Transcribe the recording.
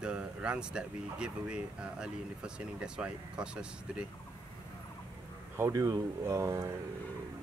The runs that we gave away early in the first inning, that's why it cost us today. How do you